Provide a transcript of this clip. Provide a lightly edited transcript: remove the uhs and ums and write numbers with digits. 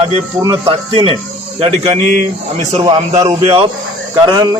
मागे पूर्ण ताकदीने या ठिकाणी आम्ही सर्व आमदार उभे आहोत, कारण.